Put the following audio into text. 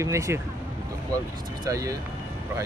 Malaysia. Untuk keluarga isteri saya,